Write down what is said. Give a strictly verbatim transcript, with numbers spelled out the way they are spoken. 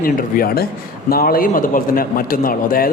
Interview ആണ് നാളെയും അതുപോലെ തന്നെ മറ്റന്നാളും, അതായത്.